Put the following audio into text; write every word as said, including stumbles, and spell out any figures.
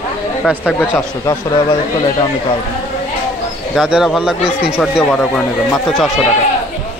Price থাকবে চারশো, চারশো টাকা বাজেট করলে এটাও নিতে পারবেন। যা যারা ভালো লাগবে স্ক্রিনশট দিয়ে অর্ডার করে নেবেন, মাত্র চারশো টাকা।